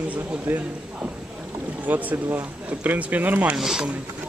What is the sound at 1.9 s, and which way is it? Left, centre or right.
Speech, right.